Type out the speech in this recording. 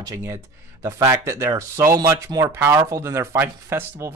It. The fact that they're so much more powerful than their Fighting Festival.